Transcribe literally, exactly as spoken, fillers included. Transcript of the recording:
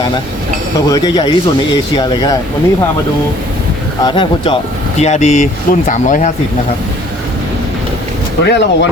นะเผลอๆจะใหญ่ที่สุดในเอเชียเลยก็ได้ วันนี้พามาดู อ่าแท่นขุดเจาะ พี อาร์ ดี รุ่น สามร้อยห้าสิบ นะครับ ตัวเนี้ยระบบ